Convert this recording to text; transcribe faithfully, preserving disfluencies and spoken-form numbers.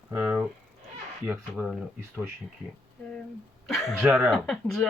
Е, як це правильно, источники? Ем, Джерел.